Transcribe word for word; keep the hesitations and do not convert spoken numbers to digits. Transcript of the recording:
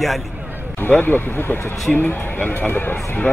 Ajali. Mradi wa kivuko cha chini, yani underpass.